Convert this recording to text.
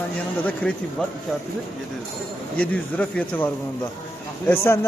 Yanında da Kreatif var. 2 artı 1. 700 lira. 700 lira fiyatı var bunun da. Esenler.